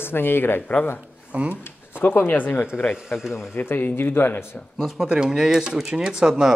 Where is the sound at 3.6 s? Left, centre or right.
Left.